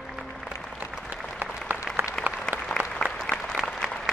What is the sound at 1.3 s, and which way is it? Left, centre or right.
Applause, right.